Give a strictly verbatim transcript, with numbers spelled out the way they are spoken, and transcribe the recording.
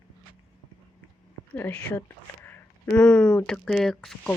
А що тут? Ну, такий екскаватор.